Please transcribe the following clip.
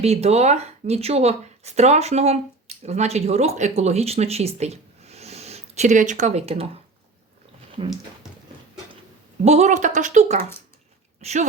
Біда, нічого страшного. Значить, горох екологічно чистий. Черв'ячка викину. Бо горох така штука, що